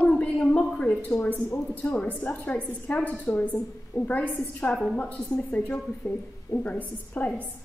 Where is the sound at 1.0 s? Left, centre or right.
Centre.